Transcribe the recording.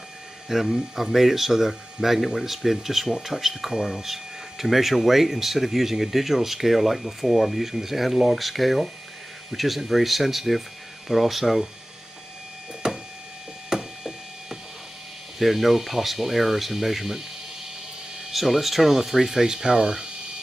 And I've made it so the magnet, when it spins, just won't touch the coils. To measure weight, instead of using a digital scale like before, I'm using this analog scale, which isn't very sensitive, but also there are no possible errors in measurement. So let's turn on the three-phase power.